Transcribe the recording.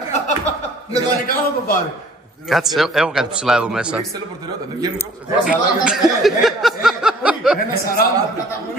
Με δανεικά θα το πάρει. Κάτσε, έχω κάτι ψηλά εδώ μέσα. Θέλω προτεραιότητα, δεν βγαίνω. 1,40.